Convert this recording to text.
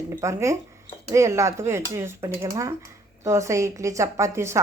பாருங்கள், இது எல்லாத்துக்கும் வச்சு யூஸ் பண்ணிக்கலாம். தோசை, இட்லி, சப்பாத்தி.